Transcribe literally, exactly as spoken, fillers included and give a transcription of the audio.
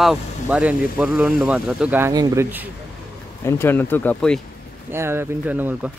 ಬಾರಿ ಒಂಜಿ ಪೊರ್ಲು ಉಂಡು ಮಾತ್ರ. ತೂಕ ಹ್ಯಾಂಗಿಂಗ್ ಬ್ರಿಡ್ಜ್ ಎಂಚ ಉಂಡು ತೂಕ ಪೋಯ್ ಪಿಂಚೊಂಡು ಮುಲ್ಪ.